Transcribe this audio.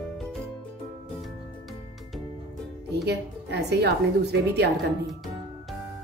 ठीक है, ऐसे ही आपने दूसरे भी तैयार करने हैं।